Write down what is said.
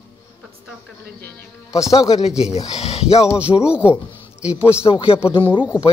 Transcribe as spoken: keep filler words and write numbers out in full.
Подставка для денег. Подставка для денег. Я ложу руку, и после того, как я подниму руку,